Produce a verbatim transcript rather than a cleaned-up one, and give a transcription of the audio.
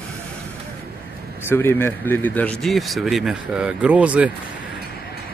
Все время лили дожди, все время э, грозы.